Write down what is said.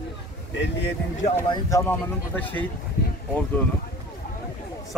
57. Alayın tamamının burada şehit olduğunu,